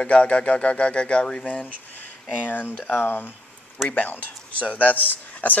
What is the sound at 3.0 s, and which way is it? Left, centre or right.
Speech, left.